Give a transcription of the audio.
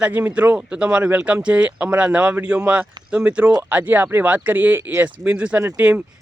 માતાજી મિત્રો, તો તમારું welcome છે અમારા નવા વિડીયોમાં. તો મિત્રો, આજે આપણે વાત કરીએ એસબી હિન્દુસ્તાની ટીમ.